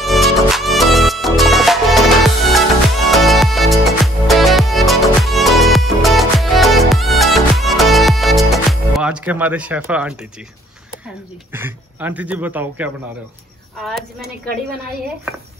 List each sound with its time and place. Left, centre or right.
0.0 s music: centre
11.5 s speech: centre